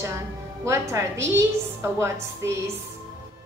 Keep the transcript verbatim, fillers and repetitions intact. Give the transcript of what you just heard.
What are these or what's this?